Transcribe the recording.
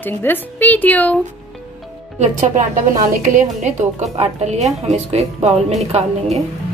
This video. Lachha paratha बनाने के लिए हमने 2 कप आटा लिया, हम इसको एक बाउल में निकाल लेंगे।